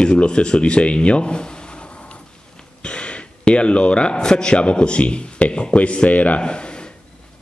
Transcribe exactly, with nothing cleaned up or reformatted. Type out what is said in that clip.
Sullo stesso disegno. E allora facciamo così. Ecco, questa era.